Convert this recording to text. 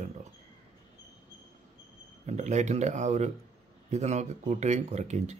കണ്ടോ, ലൈറ്റിന്റെ ആ ഒരു ഇത് നമുക്ക് കൂട്ടുകയും കുറയ്ക്കുകയും ചെയ്യും.